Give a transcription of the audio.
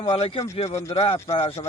আলাইকুম প্রিয় বন্ধুরা, আপনারা সবাই।